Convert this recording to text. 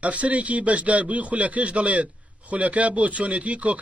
ئەفسەرێکی بەشداربووی خولەکەش دەڵێت، خولەکە بۆ چۆنێتی.